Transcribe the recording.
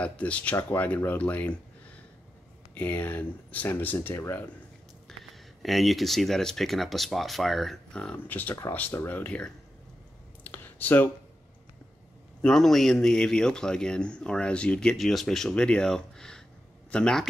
At this Chuckwagon Road lane and San Vicente Road. And you can see that it's picking up a spot fire just across the road here. So normally in the AVO plugin, or as you'd get geospatial video, the map